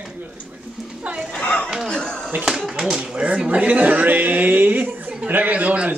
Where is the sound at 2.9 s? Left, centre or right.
Right.